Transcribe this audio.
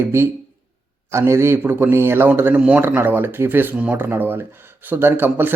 అనేది ఇప్పుడు కొన్ని ఎలా ఉంటుందంటే మోటార్ నడవాలి, 3 ఫేస్ మోటార్ నడవాలి. సో దానికి కంపల్సరీ.